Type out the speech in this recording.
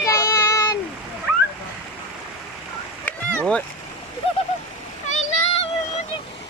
ओए।